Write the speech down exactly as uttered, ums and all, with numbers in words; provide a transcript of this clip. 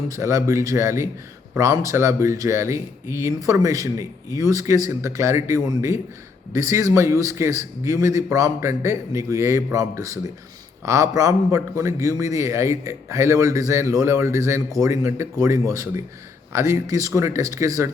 ఎలా బిల్డ్ చేయాలి, ప్రాంప్ట్స్ ఎలా బిల్డ్ చేయాలి, ఈ ఇన్ఫర్మేషన్ని యూస్ కేస్ ఇంత క్లారిటీ ఉండి this is my use case give me the prompt అంటే నీకు ఏఐ ప్రాంప్ట్ ఇస్తుంది. ఆ ప్రాంప్ట్ పట్టుకొని give me the high high level design, లో level design, coding అంటే కోడింగ్ వస్తుంది. అది తీసుకొని టెస్ట్ కేసు.